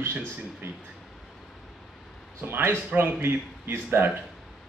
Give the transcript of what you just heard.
In faith. So my strong plea is that